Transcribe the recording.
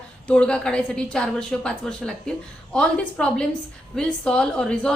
तोडगा काढायसाठी 4 वर्ष, 5 वर्ष लागतील. All this problems will solve or resolve.